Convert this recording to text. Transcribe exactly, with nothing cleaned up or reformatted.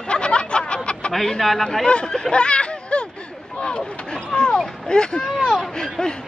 Mahina lang kayo. Oh! Oh!